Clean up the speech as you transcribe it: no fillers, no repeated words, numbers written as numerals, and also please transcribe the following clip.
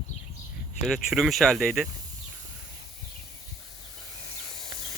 Şöyle çürümüş haldeydi.